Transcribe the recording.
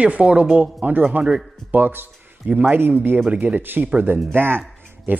Affordable, under 100 bucks. You might even be able to get it cheaper than that if